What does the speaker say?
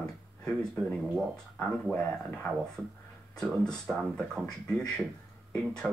Who is burning what and where and how often, to understand their contribution in total.